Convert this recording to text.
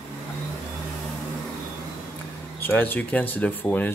So as you can see, the phone is